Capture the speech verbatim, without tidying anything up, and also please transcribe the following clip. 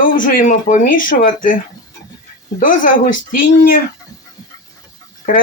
Продовжуємо помішувати до загустіння.